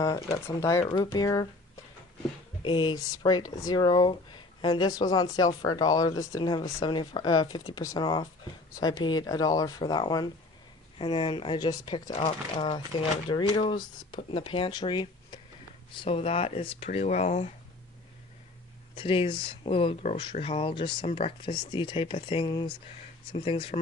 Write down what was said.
Got some diet root beer, a Sprite Zero, and this was on sale for $1. This didn't have a 50% off, so I paid $1 for that one. And then I just picked up a thing of Doritos to put in the pantry. So that is pretty well today's little grocery haul. Just some breakfasty type of things, some things for